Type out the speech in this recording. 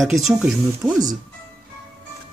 La question que je me pose,